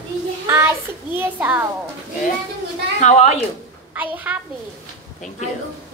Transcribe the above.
I 6 years old. Yeah. How are you? I happy. Thank you.